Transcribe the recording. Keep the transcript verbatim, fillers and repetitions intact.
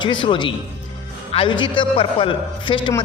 पंचवीस रोजी आयोजित पर्पल फेस्टमध्ये.